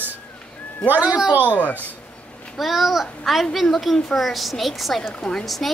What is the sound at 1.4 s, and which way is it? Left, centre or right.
Speech, left.